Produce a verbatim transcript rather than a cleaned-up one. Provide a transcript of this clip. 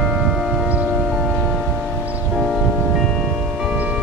(no speech)